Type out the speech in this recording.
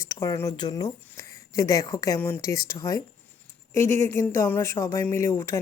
করানোর জন্য, যে দেখো কেমন টেস্ট হয়। এইদিকে কিন্তু আমরা সবাই মিলে উঠান।